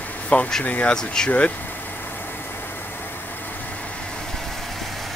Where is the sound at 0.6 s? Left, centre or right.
Left.